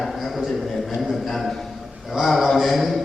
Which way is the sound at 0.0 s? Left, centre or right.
Centre.